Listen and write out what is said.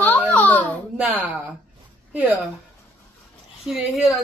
No, nah. Here. She didn't hit her.